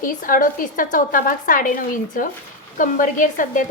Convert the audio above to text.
38चा चौथा भाग 9.5 इंच. कंबरघेर सध्या.